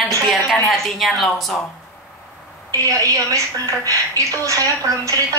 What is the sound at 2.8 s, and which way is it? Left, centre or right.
A woman's voice, right.